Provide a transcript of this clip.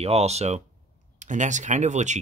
Also. And that's kind of what you